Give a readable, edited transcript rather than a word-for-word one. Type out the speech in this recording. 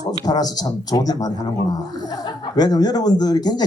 소주 팔아서 참 좋은 일 많이 하는구나. 왜냐면 여러분들이 굉장히.